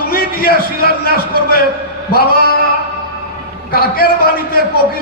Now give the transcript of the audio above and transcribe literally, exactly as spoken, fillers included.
তুমি দিয়ে শিলান্যাস করবে। বাবা, কাকের বাড়িতে কোকিল।